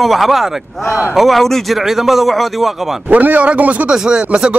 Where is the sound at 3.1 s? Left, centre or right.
Right.